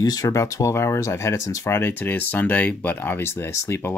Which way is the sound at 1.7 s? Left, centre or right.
Left.